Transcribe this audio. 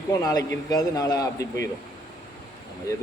இருக்கும், நாளைக்கு இருக்காது, நாளை அப்படி போயிடும். நம்ம எது.